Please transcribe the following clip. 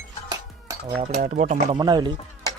હવે આપણે આ બોટમ બોટમ બનાવેલી.